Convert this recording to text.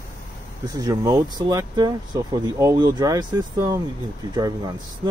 This is your mode selector. So for the all-wheel drive system, if you're driving on snow,